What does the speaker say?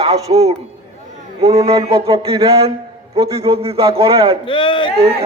আসুন, মনোনয়নপত্র কিনেন, প্রতিদ্বন্দ্বিতা করেন।